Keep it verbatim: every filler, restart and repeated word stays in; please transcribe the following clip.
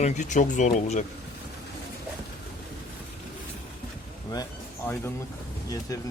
Ki çok zor olacak. Ve aydınlık yeterince.